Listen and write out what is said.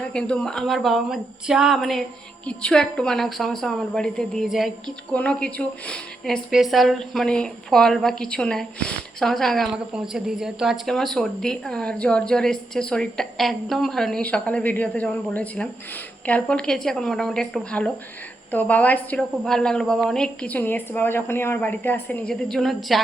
কিন্তু আমার বাবা মা যা মানে কিচ্ছু একটু বানাক, সঙ্গে সঙ্গে আমার বাড়িতে দিয়ে যায়। কোনো কিছু স্পেশাল মানে ফল বা কিছু নেয়, সঙ্গে সঙ্গে আমাকে পৌঁছে দিয়ে যায়। তো আজকে আমার সর্দি আর জ্বর জ্বর এসছে, শরীরটা একদম ভালো নেই। সকালে ভিডিওতে যেমন বলেছিলাম, ক্যালপল খেয়েছি, এখন মোটামুটি একটু ভালো। তো বাবা এসেছিলো, খুব ভালো লাগলো। বাবা অনেক কিছু নিয়ে এসেছে। বাবা যখনই আমার বাড়িতে আসে নিজেদের জন্য যা